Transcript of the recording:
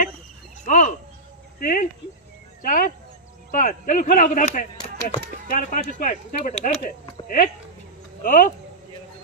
1 2 3 4 5, चलो खड़ा होकर धर से 4 5 स्क्वाट उठा बेटा धर से 1 2।